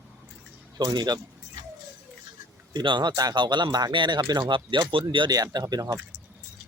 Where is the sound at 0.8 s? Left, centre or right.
Right.